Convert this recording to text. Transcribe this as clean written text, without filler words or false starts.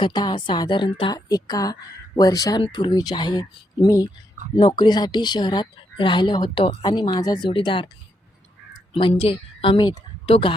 कथा साधारणतः एका वर्षांपूर्वीची आहे. मी नोकरीसाठी शहरात राहिलो होतो आणि माझा जोडीदार म्हणजे अमित, तो.